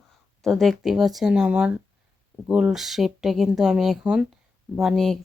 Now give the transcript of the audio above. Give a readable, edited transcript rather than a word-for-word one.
তো দেখতেই পাচ্ছেন আমার গোল শেপটা কিন্তু আমি এখন বানিয়ে।